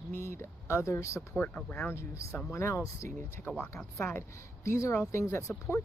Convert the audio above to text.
Need other support around you, someone else? Do you need to take a walk outside? These are all things that support.